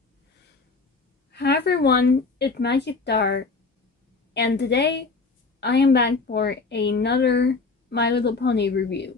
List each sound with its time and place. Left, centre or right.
1.3 s a woman's voice: left